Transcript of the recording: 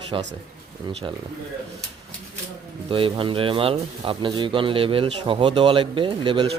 আছে ইনশাল্লাহ। দই ভান্ডারের মাল আপনি যদি কোন লেভেল সহ দেওয়া লাগবে, লেভেল।